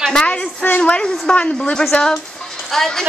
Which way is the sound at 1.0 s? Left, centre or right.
Centre.